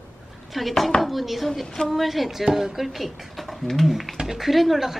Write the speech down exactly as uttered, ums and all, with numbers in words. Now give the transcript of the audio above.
자기 친구분이 소, 선물 해준 꿀케이크. 음. 그래놀라.